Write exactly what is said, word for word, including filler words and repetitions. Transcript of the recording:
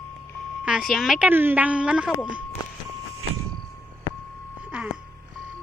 อ่า เสียงไม้กั้นดังแล้วนะครับผม อ่า